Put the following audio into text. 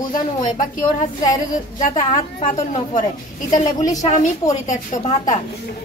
বোঝা ন অয় বা কেউর হাছে যাইয়েরে যাতে আত পাতন ন ফরে, ইতাল্লাই বুলি স্বামী পরিত্যক্ত ভাতা।